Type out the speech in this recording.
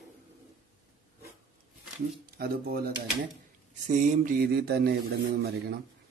അതുപോലെ തന്നെ സെയിം രീതിയിൽ തന്നെ ഇവിടെ നിന്ന് വരയ്ക്കണം.